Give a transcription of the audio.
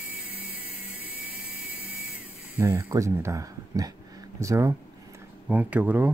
네, 꺼집니다. 네, 그래서 원격으로.